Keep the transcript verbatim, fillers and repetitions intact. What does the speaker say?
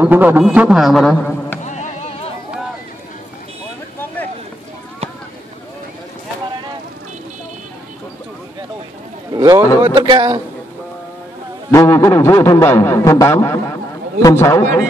Chúng ta đứng xếp hàng vào đây. Rồi rồi tất cả. Đề nghị các đồng chí ở thôn bảy, thôn tám, thôn sáu.